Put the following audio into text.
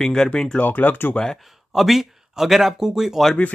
Fingerprint lock लग चुका है। अभी अगर आपको कोई और भी